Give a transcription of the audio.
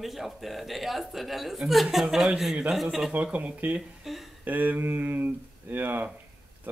Nicht auf der Erste in der Liste. Das habe ich mir gedacht, das ist auch vollkommen okay. Ja.